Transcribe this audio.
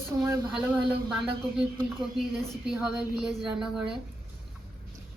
সময় ভালো ভালো বাঁধাকপি ফুলকপি রেসিপি হবে ভিলেজ রান্নাঘরে।